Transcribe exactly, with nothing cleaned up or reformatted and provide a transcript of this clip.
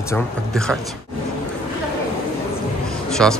Идем отдыхать. Сейчас.